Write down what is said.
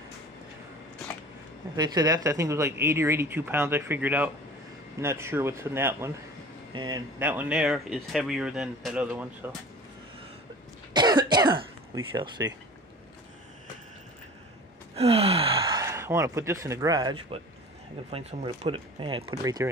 As I said, that's, I think it was like 80 or 82 pounds I figured out. I'm not sure what's in that one. And that one there is heavier than that other one, so we shall see. I want to put this in the garage, but I gotta find somewhere to put it. Yeah, I put it right there.